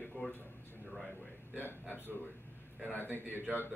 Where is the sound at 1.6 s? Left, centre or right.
Left.